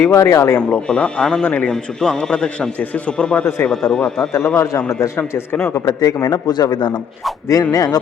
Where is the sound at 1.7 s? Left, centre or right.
Centre.